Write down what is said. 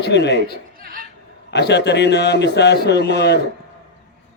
विणवायची. अशा तऱ्हेनं मिसाळ समोर.